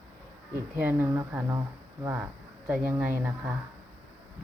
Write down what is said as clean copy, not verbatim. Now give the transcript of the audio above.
อีกเทื่อนึงเนาะค่ะเนาะว่าจะยังไงนะคะ